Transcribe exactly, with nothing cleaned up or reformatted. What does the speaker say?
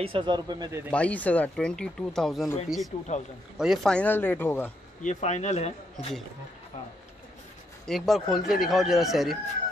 बाईस हज़ार रुपये में दे देंगे। बाईस हज़ार, twenty two thousand rupees. Twenty two thousand. और ये फाइनल रेट होगा? ये फाइनल है। जी। हाँ। एक बार खोल के दिखाओ जरा सैरी।